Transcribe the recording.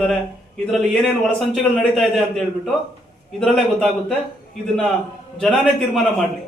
ಇದರಲ್ಲಿ ಏನೇನು ಒಳಸಂಚುಗಳು ನಡೀತಾ ಇದೆ ಅಂತ ಹೇಳ್ಬಿಟ್ಟು ಇದರಲ್ಲೇ ಗೊತ್ತಾಗುತ್ತೆ. ಇದನ್ನ ಜನನೇ ತೀರ್ಮಾನ ಮಾಡಲಿ.